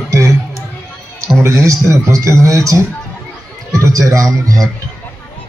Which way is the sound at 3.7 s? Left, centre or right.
Right.